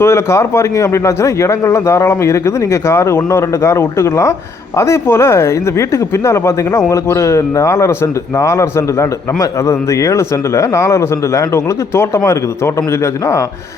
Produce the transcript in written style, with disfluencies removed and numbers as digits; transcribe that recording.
So இதில் car parking அப்படின்னாச்சுன்னா இடங்கள்லாம் தாராளமாக இருக்குது. நீங்கள் காரு ஒன்றோ ரெண்டு கார் விட்டுக்கலாம். அதே போல் இந்த வீட்டுக்கு பின்னால் பார்த்தீங்கன்னா உங்களுக்கு ஒரு 4.5 சென்ட் லேண்டு, நம்ம அதாவது இந்த 7 சென்டில் 4.5 சென்ட் லேண்டு உங்களுக்கு தோட்டமாக இருக்குது. தோட்டம்னு சொல்லியாச்சுன்னா